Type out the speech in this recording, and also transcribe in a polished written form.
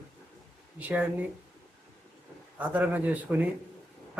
విషయాన్ని ఆధారంగా చేసుకుని.